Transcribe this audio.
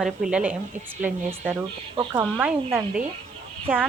మరి పిల్లలు ఏం ఎక్స్ప్లెయిన్ చేస్తారు? ఒక అమ్మాయి ఉందండి.